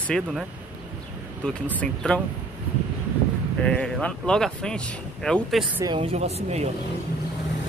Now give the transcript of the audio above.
Cedo, né? Tô aqui no centrão. Lá, logo à frente é o UTC, onde eu vacinei, ó.